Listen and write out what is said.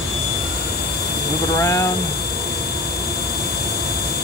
Move it around.